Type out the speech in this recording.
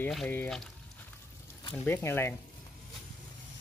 Thì mình biết ngay liền.